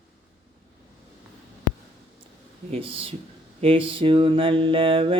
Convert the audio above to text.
യേശു നല്ലവൻ.